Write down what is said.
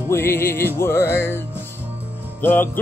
Words. The